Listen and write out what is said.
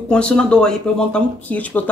Condicionador aí pra eu montar um kit, pra eu